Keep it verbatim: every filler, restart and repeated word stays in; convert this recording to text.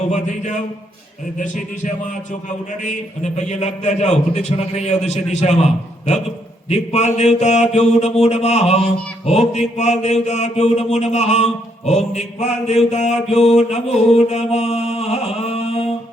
ઉભા થઈ જાઓ અને દશે દિશામાં ચોખા ઉડાડી અને પગે લાગતા જાઓ. પ્રદક્ષિણા કરી જાઓ દશે દિશામાં. દિક્પાલ દેવતાભ્યો નમો નમઃ. ઓમ દિક્પાલ દેવતાભ્યો નમો નમઃ. ઓમ દિક્પાલ દેવતાભ્યો નમો નમઃ.